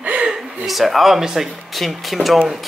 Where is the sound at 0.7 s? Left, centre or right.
Centre.